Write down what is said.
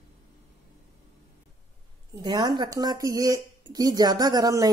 ध्यान रखना कि ये घी ज़्यादा गर्म नहीं।